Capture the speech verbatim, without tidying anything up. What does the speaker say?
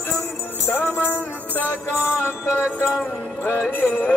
समन्तकान्तकं भजे।